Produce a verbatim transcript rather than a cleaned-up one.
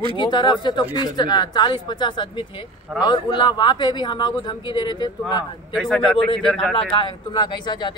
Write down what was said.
उनकी तरफ से तो बीस चालीस पचास आदमी थे और उल्ला वहाँ पे भी हमारे धमकी दे रहे थे, तुम तेलुगु में बोल रहे थे, तुम कैसा जाते।